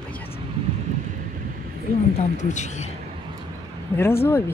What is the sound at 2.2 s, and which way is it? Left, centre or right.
Speech, left.